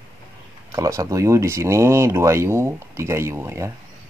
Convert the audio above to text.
Kalau 1U di sini, 2U, 3U ya.